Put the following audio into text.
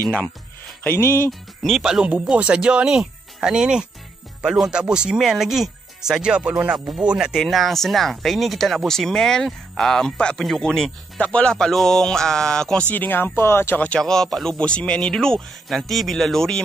6. Hari ni, ni Pak Long bubuh saja ni. Hak ni ni. Pak Long tak bubuh simen lagi. Saja Pak Long nak bubuh, nak tenang, senang. Hari ni kita nak bubuh simen empat penjuru ni. Tak apalah, Pak Long kongsi dengan hampa cara-cara Pak Long bubuh simen ni dulu. Nanti bila lori